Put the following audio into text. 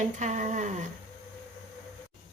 ค่ะ